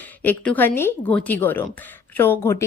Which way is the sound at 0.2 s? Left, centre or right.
Centre.